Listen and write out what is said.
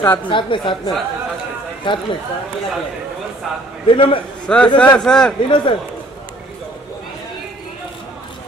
साथ में साथ में साथ में Sir sir sir. Dino sir.